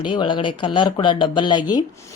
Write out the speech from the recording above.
ನೋಡಿ, ಒಳಗಡೆ ಕಲರ್ ಕೂಡ ಡಬಲ್ ಆಗಿ.